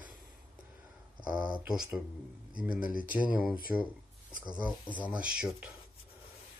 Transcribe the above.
А то, что именно лечение, он все сказал за наш счет.